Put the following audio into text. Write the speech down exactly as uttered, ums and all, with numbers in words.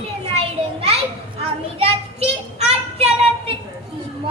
নাই রে নাই, আমি যাচ্ছি আট চালাতে।